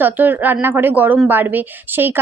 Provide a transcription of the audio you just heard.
তত রান্নাঘরে গরম বাড়বে সেই।